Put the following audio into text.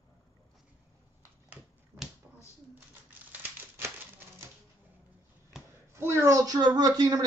Fleer Ultra rookie number